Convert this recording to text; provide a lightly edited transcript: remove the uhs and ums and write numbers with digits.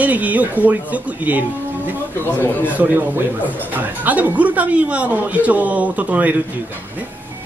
ネルギーを効率よく入れるっていうね。それは思います。はい。あ、でもグルタミンは胃腸を整えるっていうからね。